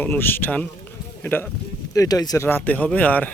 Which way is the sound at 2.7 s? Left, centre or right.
Left.